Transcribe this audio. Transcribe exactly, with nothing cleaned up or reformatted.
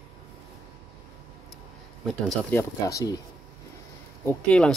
Medan Satria Bekasi. Oke, langsung.